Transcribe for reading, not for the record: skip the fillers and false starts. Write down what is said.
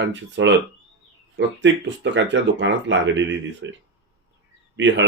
चळत प्रत्येक पुस्तकाच्या दुकानात लागलेली दिसेल. बी.